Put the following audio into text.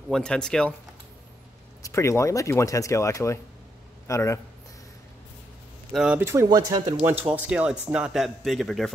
1/10 scale. It's pretty long. It might be 1/10 scale, actually. I don't know. Between 1/10 and 1/12 scale, it's not that big of a difference.